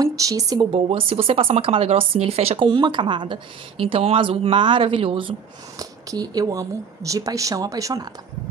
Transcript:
Muitíssimo boa. Se você passar uma camada grossinha, ele fecha com uma camada. Então, é um azul maravilhoso que eu amo de paixão apaixonada.